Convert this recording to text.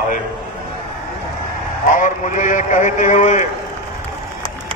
है। और मुझे ये कहते हुए।